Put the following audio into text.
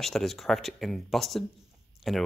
That is cracked and busted, and it